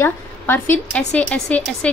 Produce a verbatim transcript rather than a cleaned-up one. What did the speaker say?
और फिर ऐसे ऐसे ऐसे।